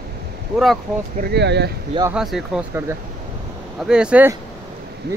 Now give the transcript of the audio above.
पूरा क्रॉस करके आया है, यहाँ से क्रॉस कर दिया। अभी ऐसे।